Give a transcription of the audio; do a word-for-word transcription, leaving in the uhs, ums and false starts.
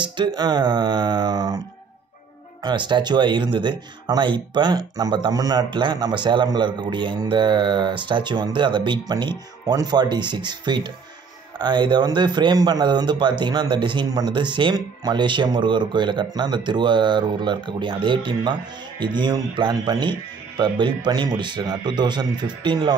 ஸ்டாச்சுவாக இருந்தது. ஆனால் இப்போ நம்ம தமிழ்நாட்டில் நம்ம சேலமில் இருக்கக்கூடிய இந்த ஸ்டாச்சு வந்து அதை பீட் பண்ணி one forty six feet. இதை வந்து ஃப்ரேம் பண்ணது வந்து பார்த்திங்கன்னா அந்த டிசைன் பண்ணது சேம் மலேசியா முருகர் கோயிலை கட்டின அந்த திருவாரூரில் இருக்கக்கூடிய அதே டீம் தான் இதையும் பிளான் பண்ணி இப்போ பில்ட் பண்ணி முடிச்சிருக்காங்க. Two thousand ஃபிஃப்டீனில்.